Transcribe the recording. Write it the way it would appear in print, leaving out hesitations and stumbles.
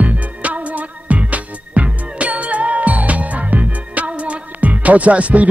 Hold tight, Stevie.